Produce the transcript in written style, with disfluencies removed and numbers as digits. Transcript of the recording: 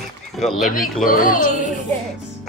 Let me close. Yes.